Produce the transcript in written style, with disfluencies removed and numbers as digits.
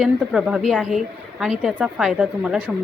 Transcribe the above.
अत्यंत प्रभावी आहे आणि त्याचा फायदा तुम्हाला 100.